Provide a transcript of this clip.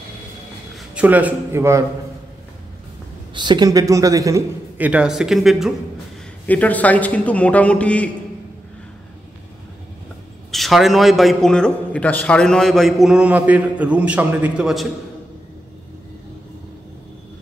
চলে আসুন, এবার সেকেন্ড বেডরুমটা দেখে নিই। এটা সেকেন্ড বেডরুম। এটার সাইজ কিন্তু মোটামুটি 9.5 বাই 15। এটা 9.5 বাই 15 মাপের রুম সামনে দেখতে পাচ্ছেন।